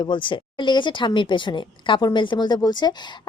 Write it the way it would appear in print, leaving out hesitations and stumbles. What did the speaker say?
বলছে। লেগেছে ঠাম্মির পেছনে, কাপড় মেলতে মেলতে বলছে,